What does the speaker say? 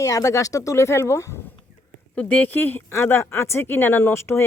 এই আদা গাছটা তুলে ফেলবো, তো দেখি আদা আছে কি না, না নষ্ট হয়ে।